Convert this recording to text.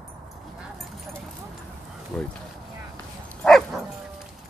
Wait.